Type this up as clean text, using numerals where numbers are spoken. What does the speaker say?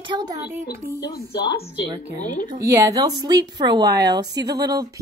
Tell Daddy, please. So exhausting, right? Yeah, they'll sleep for a while. See the little